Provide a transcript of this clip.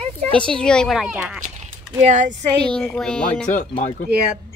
This is really what I got. Yeah, it saved. Penguin. It lights up, Michael. Yeah.